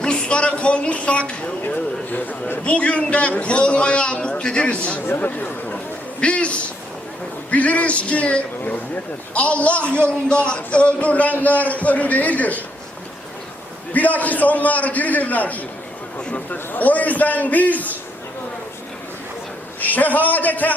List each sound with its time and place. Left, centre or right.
0.0 s speech: centre
1.6 s a sound: left
2.6 s a man's voice: left
5.0 s a man's voice: left
5.7 s a sound: left
7.5 s a man's voice: left
13.9 s a man's voice: left
19.8 s a man's voice: left